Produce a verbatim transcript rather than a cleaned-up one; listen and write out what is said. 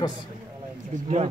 قدام.